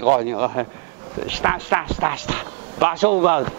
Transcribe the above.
下下下下、場所を奪う。